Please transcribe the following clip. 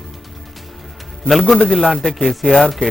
నల్గొండ జిల్లా అంటే కేసీఆర్,